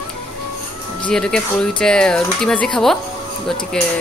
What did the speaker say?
যিহেতুকে পুৰোহিতে ৰুটি ভাজি খাব, গতিকে।